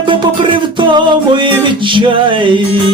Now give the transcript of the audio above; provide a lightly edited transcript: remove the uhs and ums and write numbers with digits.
Попри втому і відчай.